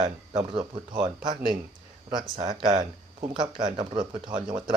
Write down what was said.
ตำรวจภูธรภาค 1 รักษาการผู้บังคับการตำรวจภูธรจังหวัดตรัง